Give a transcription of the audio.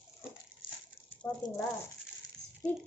பார்த்தீங்களா? ஸ்பீக்கர்.